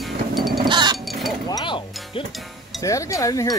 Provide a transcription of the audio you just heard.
Oh, wow. Good. Say that again. I didn't hear